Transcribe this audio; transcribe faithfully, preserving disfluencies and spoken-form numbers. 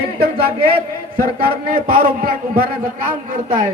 Hectare जागेत सरकारने power plant उभारण्याचं काम करताय.